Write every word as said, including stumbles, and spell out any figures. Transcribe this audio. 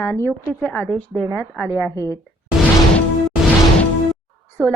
नियुक्तीचे आदेश देण्यात आले आहेत.